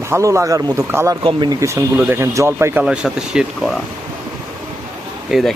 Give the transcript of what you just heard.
ভালো লাগার মতো কালার কম্বিনেশনগুলো দেখেন, জলপাই কালারের সাথে শেড করা। এই দেখেন।